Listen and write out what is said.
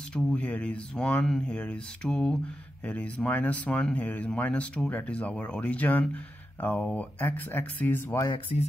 2, here is 1, here is 2, here is -1, here is -2. That is our origin, x-axis, y-axis.